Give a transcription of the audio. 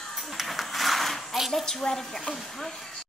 I let you out of your own house.